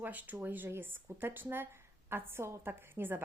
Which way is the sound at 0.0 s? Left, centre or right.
Right.